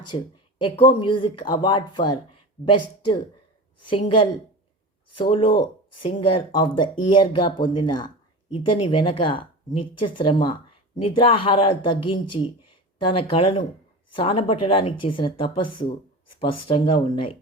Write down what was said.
Echo Music Award for best single solo singer of the ఇయర్గా పొందిన ఇతని వెనక నిత్య శ్రమ, నిద్రాహారాలు తగ్గించి తన కళను సానబట్టడానికి చేసిన తపస్సు స్పష్టంగా ఉన్నాయి.